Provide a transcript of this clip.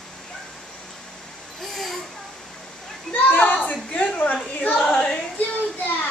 No! That's a good one, Eli. Don't do that.